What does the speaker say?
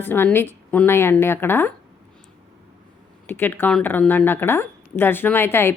అన్నీ ఉన్నాయండి అక్కడ. టికెట్ కౌంటర్ ఉందండి అక్కడ. దర్శనం అయితే.